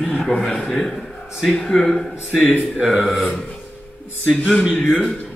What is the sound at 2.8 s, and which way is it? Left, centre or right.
Speech, centre.